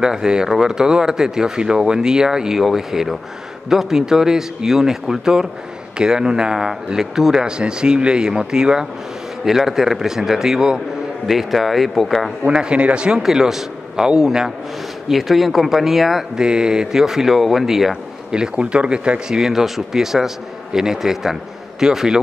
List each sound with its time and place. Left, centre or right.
0.0 s speech: centre
12.4 s a man's voice: right
13.2 s speech: centre
18.3 s speech: centre